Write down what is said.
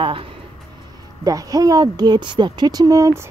The hair gets the treatment.